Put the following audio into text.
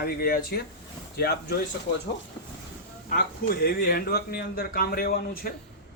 આવી ગયા છીએ, જે આપ જોઈ શકો છો. આખું હેવી હેન્ડવર્કની અંદર કામ રહેવાનું છે.